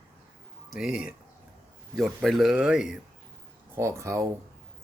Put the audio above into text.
นี่ หยดไปเลย ข้อเขา